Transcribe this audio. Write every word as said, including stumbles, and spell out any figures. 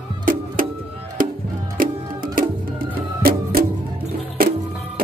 (no speech)